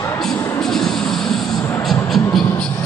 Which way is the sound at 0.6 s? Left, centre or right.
Centre.